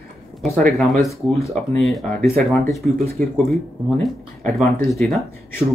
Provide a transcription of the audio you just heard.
बहुत सारे grammar schools अपने डिसएडवांटेज पीपल्स के को भी उन्होंने एडवांटेज देना शुरू।